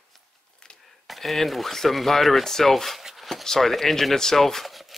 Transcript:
And with the motor itself, sorry, the engine itself.